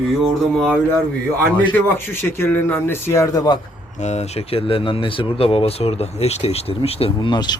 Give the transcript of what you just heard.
Büyüyor, orada maviler büyüyor. Anne de bak, şu şekerlerin annesi yerde bak. Şekerlerin annesi burada, babası orada. Eş değiştirmiş de bunlar çıkmış.